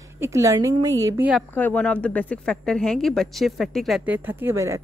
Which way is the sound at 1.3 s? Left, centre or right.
Centre.